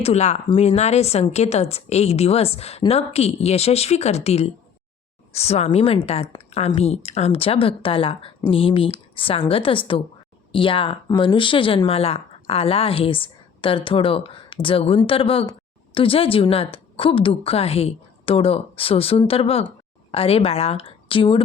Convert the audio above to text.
तुला मिळणारे संकेतच एक दिवस नक्की यशस्वी करतील. स्वामी म्हणतात, आम्ही आमच्या भक्ताला नेहमी सांगत असतो, या मनुष्य जन्माला आला आहेस तर थोडं जगून तर बघ. तुझ्या जीवनात खूप दुःख आहे, थोडं सोसून तर बघ. अरे बाळा, चिमूट.